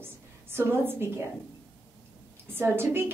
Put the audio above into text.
So let's begin. So to begin,